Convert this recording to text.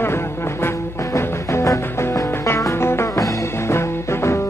(no speech)